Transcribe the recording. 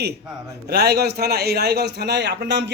রায়গঞ্জ থানা। এই রায়গঞ্জ থানায় আপনার নাম কি?